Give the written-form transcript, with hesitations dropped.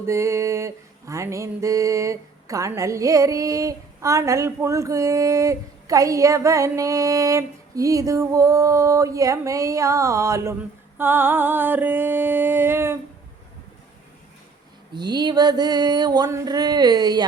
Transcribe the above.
அணிந்து கனல் எரி அனல் புல்கு கையவனே இதுவோ எமையாலும் ஆறு. ஈவது ஒன்று.